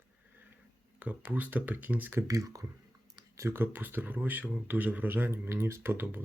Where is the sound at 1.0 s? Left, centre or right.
Centre.